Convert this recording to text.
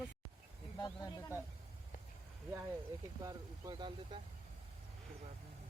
इतना रहने देता। यह है, एक एक बार ऊपर डाल देता, फिर बाद में।